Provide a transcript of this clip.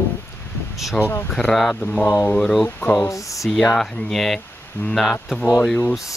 Čo kradmou rukou siahne na tvoju.